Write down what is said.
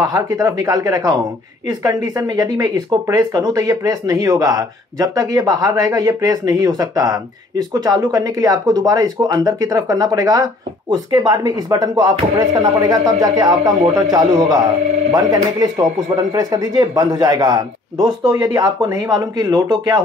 बाहर की तरफ निकाल के रखा हूँ। इस कंडीशन में यदि मैं इसको प्रेस करूँ तो ये प्रेस नहीं होगा, जब तक ये बाहर रहेगा ये प्रेस नहीं हो सकता। इसको चालू करने के लिए आपको दोबारा इसको अंदर की तरफ करना पड़ेगा, उसके बाद में इस बटन को आपको प्रेस करना पड़ेगा, तब जाके आपका मोटर चालू होगा। बंद करने के लिए stop push button press कर दीजिए, बंद हो जाएगा। दोस्तों यदि आपको नहीं मालूम कि लोटो क्या